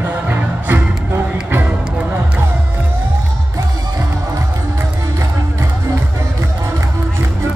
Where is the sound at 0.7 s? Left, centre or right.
Right.